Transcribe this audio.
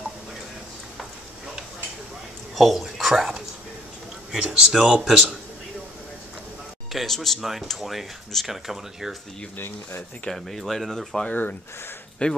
Holy crap. It is still pissing. Okay, so it's 9:20. I'm just kind of coming in here for the evening. I think I may light another fire and maybe